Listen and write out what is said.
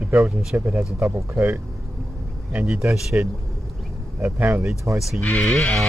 The Belgian Shepherd has a double coat, and he does shed apparently twice a year.